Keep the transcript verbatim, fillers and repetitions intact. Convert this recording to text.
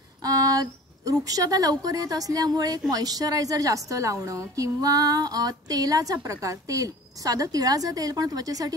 रुक्षता लवकर येत असल्यामुळे एक मॉइश्चरायझर जास्त लावणं किंवा तेलाचा प्रकार, तेल, साधं तिळाचं तेल पण त्वचेसाठी.